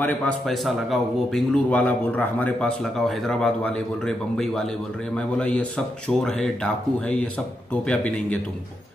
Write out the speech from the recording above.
हमारे पास पैसा लगाओ, वो बेंगलुरु वाला बोल रहा हमारे पास लगाओ, हैदराबाद वाले बोल रहे, बम्बई वाले बोल रहे। मैं बोला ये सब चोर है, डाकू है, ये सब टोपिया पिनेंगे तुमको।